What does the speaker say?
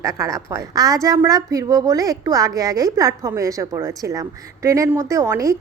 খারাপ হয়। আজ আমরা ফিরবো বলে একটু আগে আগেই প্ল্যাটফর্মে এসে পড়েছিলাম। ট্রেনের মধ্যে অনেক।